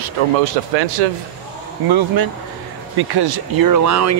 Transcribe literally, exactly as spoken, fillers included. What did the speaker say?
Or most offensive movement, because you're allowing